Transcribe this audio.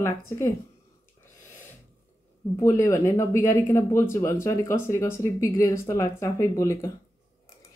लाग्छ के बोल्यो भने नबिगारिकन बोल्छु भन्छ, अनि कसरी कसरी बिग्रे जस्तो लाग्छ आफै बोलेको।